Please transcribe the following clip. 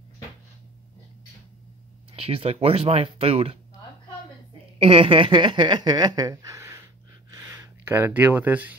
She's like, where's my food? I'm coming, Gotta deal with this.